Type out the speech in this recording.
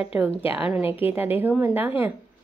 Trường chợ rồi này kia ta đi hướng bên đó ha.